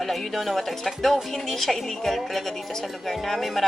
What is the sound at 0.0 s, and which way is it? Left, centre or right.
A woman's voice, centre.